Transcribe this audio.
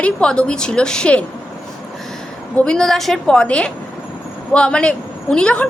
পদবী ছিল সেন। গোবিন্দ দাসের পদে, মানে উনি যখন